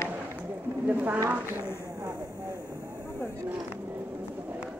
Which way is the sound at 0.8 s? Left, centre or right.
Right.